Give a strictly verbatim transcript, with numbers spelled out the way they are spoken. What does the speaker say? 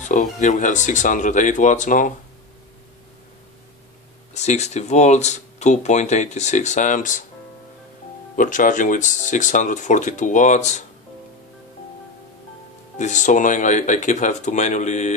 So here we have six hundred eight watts now, sixty volts, two point eight six amps. We're charging with six hundred forty-two watts. This is so annoying, I, I keep have to manually